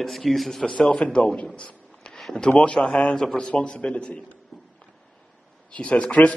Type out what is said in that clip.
Excuses for self-indulgence and to wash our hands of responsibility. She says,